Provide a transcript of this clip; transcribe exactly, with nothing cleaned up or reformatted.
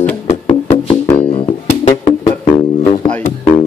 Ahí.